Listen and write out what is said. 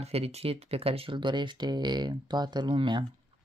Fericit pe care și-l dorește toată lumea.